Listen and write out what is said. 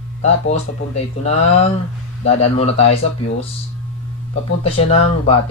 Tapos, papunta ito ng, dadaan muna tayo sa fuse. Papunta siya ng battery.